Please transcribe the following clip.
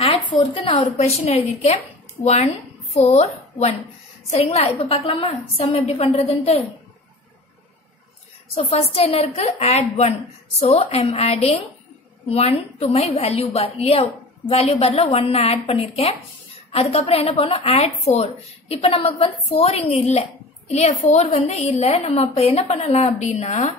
Add 4க்கு நான் ஒரு question எழுதியிருக்கேன், 1 4 1. சரிங்களா? இப்போ பார்க்கலாமா சம் எப்படி பண்றதுன்ட்டு? ஸோ ஃபர்ஸ்ட் என்ன இருக்கு? Add 1. So I am adding 1 to my value bar இல்லையா? வேல்யூ பார்ல 1 ஆட் பண்ணியிருக்கேன். அதுக்கப்புறம் என்ன பண்ணணும்? ஆட் 4. இப்போ நமக்கு வந்து 4 இங்கே இல்லை இல்லையா? 4 வந்து இல்லை. நம்ம அப்போ என்ன பண்ணலாம் அப்படின்னா,